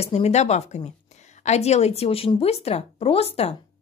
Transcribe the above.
Добавками. А делайте очень быстро, просто.